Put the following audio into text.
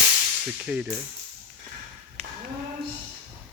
스케일의.